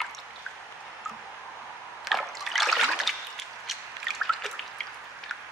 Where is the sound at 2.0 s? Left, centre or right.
Centre.